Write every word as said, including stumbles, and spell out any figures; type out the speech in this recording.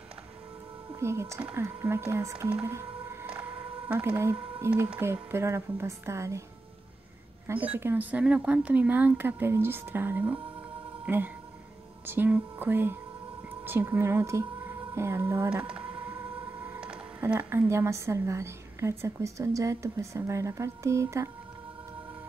Qui che c'è? Ah, la macchina da scrivere. Ok, dai, io dico che per ora può bastare. Anche perché non so nemmeno quanto mi manca per registrare. Mo. Eh, cinque, cinque minuti. E allora, allora andiamo a salvare. Grazie a questo oggetto puoi salvare la partita.